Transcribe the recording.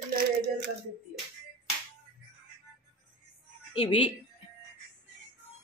ఇవి.